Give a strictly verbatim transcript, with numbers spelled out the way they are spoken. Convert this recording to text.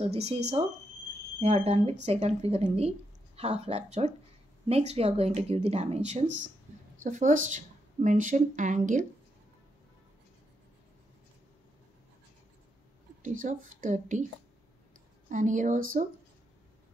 So this is how we are done with second figure in the half lap chart. Next we are going to give the dimensions. So first mention angle, it is of thirty, and here also.